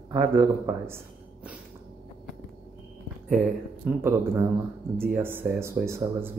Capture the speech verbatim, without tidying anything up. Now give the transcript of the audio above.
A Dragon Pass é um programa de acesso às salas.